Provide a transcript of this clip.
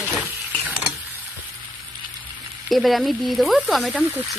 এবার আমি দিয়ে দেবো টমেটো কুচি।